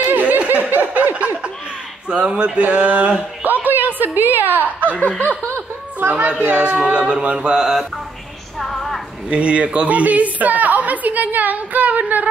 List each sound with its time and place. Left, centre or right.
0.0 s snicker: right
2.0 s a sound: right
2.7 s a woman's voice: right
3.4 s a woman's voice: right
5.9 s a woman's voice: right
6.6 s a sound: right
8.5 s music: centre
9.3 s a woman's voice: right